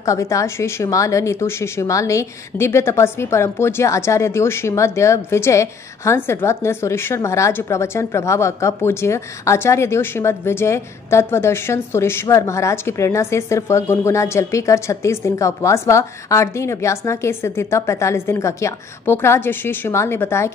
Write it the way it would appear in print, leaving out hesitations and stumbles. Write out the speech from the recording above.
कविता श्री श्रीमाल, नीतू श्री श्रीमाल ने दिव्य तपस्वी परम पूज्य आचार्य देव श्रीमद विजय हंस रत्न सुरेश्वर महाराज प्रवचन प्रभावक पूज्य आचार्य देव श्रीमद विजय तत्वदर्शन सुरेश्वर महाराज की प्रेरणा से सिर्फ गुनगुना जल पीकर 36 दिन का उपवास व 8 दिन व्यासना के सिद्धि तप 45 दिन का किया। पोखराज श्री श्रीमाल ने बताया।